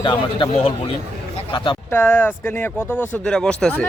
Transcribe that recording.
আমরা যেটা মহল বলি, কাঁচা। আজকে নিয়ে কত বছর ধরে বসতেছে?